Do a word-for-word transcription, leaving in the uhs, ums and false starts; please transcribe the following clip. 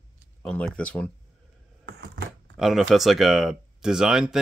Unlike this one. I don't know if that's like a design thing.